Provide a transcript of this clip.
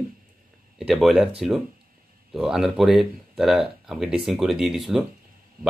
এটা ব্রয়লার ছিল। তো আনার পরে তারা আমাকে ড্রেসিং করে দিয়ে দিয়েছিল।